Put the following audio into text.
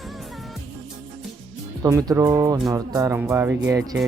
તો મિત્રો, નોરતા રમવા આવી ગયા છે.